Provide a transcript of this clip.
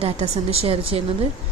Datas തന്നെ share ചെയ്യുന്നത്.